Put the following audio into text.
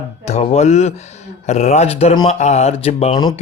Dhaval રાજધર્મ R, જે 92.